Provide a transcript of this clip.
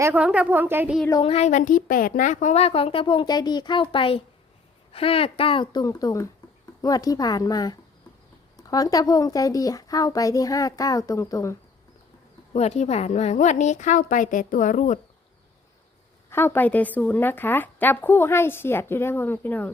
แต่ของตาพงใจดีลงให้วันที่8นะ เพราะว่าของตาพงใจดีเข้าไป59ตรงๆ งวดที่ผ่านมา ของตาพงใจดีเข้าไปที่59ตรงๆ งวดที่ผ่านมา งวดนี้เข้าไปแต่ตัวรูด เข้าไปแต่ศูนย์นะคะ จับคู่ให้เฉียดอยู่ได้พ่อแม่พี่น้อง